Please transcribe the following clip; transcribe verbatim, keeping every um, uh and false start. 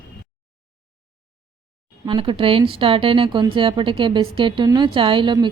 మనకు train start అయిన కొంతసేపటికే బిస్కెట్ను చాయ్లో.